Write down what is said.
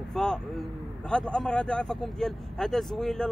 فهذا الأمر هذا عافاكم ديال هذا زوين. لا.